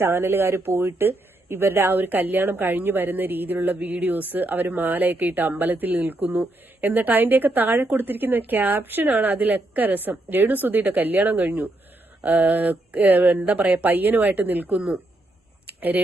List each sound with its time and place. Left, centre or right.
0.0 s speech: right; by 15.0 s centre